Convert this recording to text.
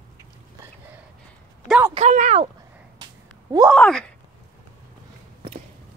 Don't come out! War!